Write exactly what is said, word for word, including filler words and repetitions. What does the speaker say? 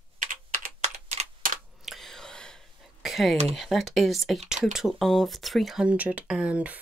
Okay, that is a total of three hundred and